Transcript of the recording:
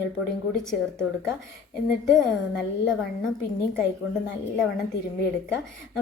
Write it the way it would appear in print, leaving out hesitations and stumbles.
മഞ്ഞൾപ്പൊടിയും കൂടി ചേർത്ത് കൊടുക്കുക. എന്നിട്ട് നല്ലവണ്ണം പിന്നെയും കൈകൊണ്ട് നല്ലവണ്ണം തിരുമ്പിയെടുക്കുക.